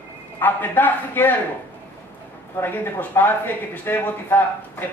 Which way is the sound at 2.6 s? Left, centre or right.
Left.